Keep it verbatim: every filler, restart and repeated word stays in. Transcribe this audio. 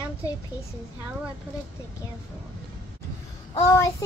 Two pieces. How do I put it together? Oh, I think.